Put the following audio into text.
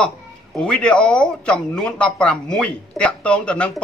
វីដេអូចំនួន16តាក់ទងទៅនឹង។